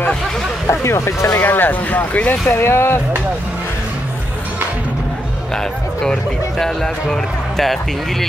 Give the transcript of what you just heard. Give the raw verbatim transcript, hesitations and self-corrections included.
Ánimo, échale ganas. Cuídense, adiós. Las gorditas, las gorditas.